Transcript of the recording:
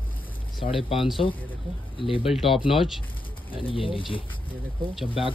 550, ये देखो, label top notch. And ये लीजिए, ये देखो। जब बैक।